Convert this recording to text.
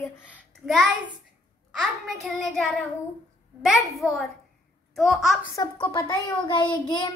Guys आज मैं खेलने जा रहा हूँ बेड वॉर। तो आप सबको पता ही होगा ये गेम।